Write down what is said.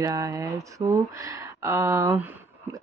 रहा है। सो।